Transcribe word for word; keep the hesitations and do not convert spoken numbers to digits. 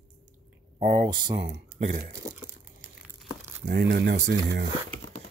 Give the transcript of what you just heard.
Awesome. Look at that. There ain't nothing else in here.